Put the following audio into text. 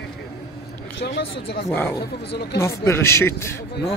אפשר לעשות זה רק וואו, נוף בראשית. נוף.